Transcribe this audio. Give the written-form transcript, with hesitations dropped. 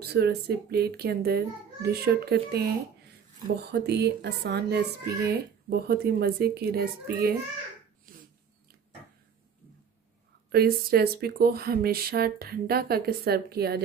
खूबसूरत से प्लेट के अंदर डिश आउट करते हैं। बहुत ही आसान रेसिपी है, बहुत ही मज़े की रेसिपी है और इस रेसिपी को हमेशा ठंडा करके सर्व किया जाए।